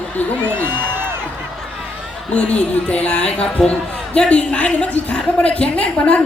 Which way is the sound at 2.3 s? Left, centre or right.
Left.